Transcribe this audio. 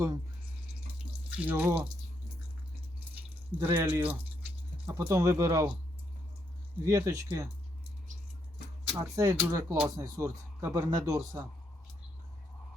Його дрелью, а потім вибирав веточки. А цей дуже класний сорт Каберне Дорса.